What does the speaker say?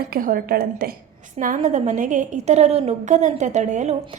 ಹೊರಟಳಂತೆ. ಸ್ನಾನದ ಮನೆಗೆ ಇತರರು ನುಗ್ಗದಂತೆ ತಡೆಯಲು.